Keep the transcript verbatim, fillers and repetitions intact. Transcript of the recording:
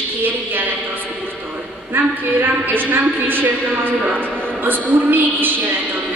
Kérj jelet az Úrtól. Nem kérem és nem kísértem az Urat. Az Úr mégis jelet ad.